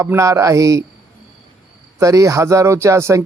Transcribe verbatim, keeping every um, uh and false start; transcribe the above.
लाभणार आहे. तरी हजारोच्या संख्येने.